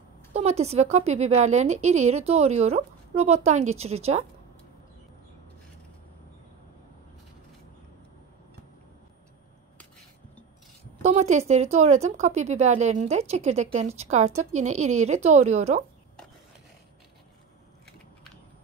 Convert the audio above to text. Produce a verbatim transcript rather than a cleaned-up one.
Domates ve kapya biberlerini iri iri doğruyorum. Robottan geçireceğim. Domatesleri doğradım. Kapya biberlerini de çekirdeklerini çıkartıp yine iri iri doğruyorum.